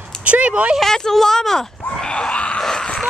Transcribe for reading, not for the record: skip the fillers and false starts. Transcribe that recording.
Tree Boy has a llama.